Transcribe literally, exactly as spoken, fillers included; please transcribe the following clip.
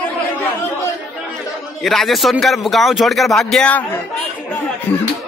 ये राजेश सोनकर गांव छोड़कर भाग गया।